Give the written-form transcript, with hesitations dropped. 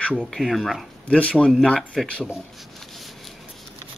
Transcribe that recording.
Actual camera. This one not fixable.